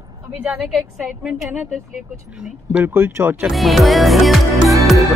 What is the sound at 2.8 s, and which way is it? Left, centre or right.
Speech, right.